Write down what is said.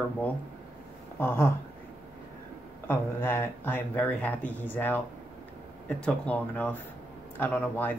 Terrible. Other than that, I am very happy he's out. It took long enough. I don't know why.